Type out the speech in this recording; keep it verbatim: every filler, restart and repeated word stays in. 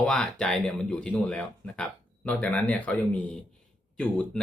ราะว่าใจเนี่ยมันอยู่ที่นู่นแล้วนะครับ นอกจากนั้นเนี่ยเขายังมี จูด